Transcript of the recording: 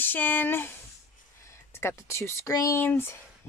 It's got the two screens.